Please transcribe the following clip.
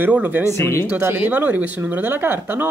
Overall, ovviamente, quindi il totale dei valori, questo è il numero della carta, no?